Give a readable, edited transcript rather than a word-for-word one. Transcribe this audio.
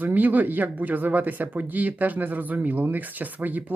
І як будуть розвиватися події, теж не зрозуміло. У них ще свої плани.